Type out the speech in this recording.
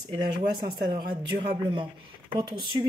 Et la joie s'installera durablement. Quand on subit